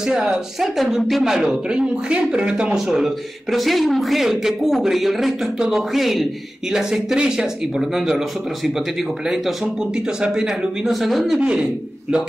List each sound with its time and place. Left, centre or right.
0.0 s speech: centre
9.9 s speech: centre
11.3 s speech: centre